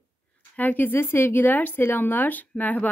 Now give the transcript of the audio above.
Herkese sevgiler, selamlar, merhaba.